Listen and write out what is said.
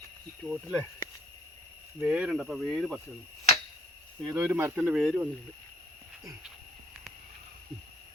ഈ ചോട്ടിലെ വേരുണ്ട്, അപ്പോൾ വേര് പറിച്ചു. ഏതോ ഒരു മരത്തിന്റെ വേര് വന്നിട്ടുണ്ട്.